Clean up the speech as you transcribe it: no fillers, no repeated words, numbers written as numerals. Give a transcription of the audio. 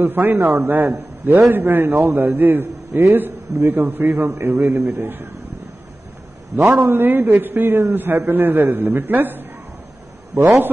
Will find out that the urge behind all the urges is to become free from every limitation. Not only to experience happiness that is limitless, but also